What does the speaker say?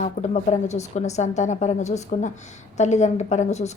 కుటుంబ పరంగా చూసుకున్న, సంతాన పరంగా చూసుకున్న, తల్లిదండ్రుల పరంగా చూసుకున్న.